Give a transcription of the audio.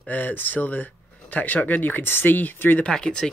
Silvertac shotgun. You can see through the packet, so you